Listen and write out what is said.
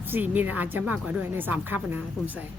4 มิลอาจจะมากกว่าด้วยใน3ครับนะผมใส่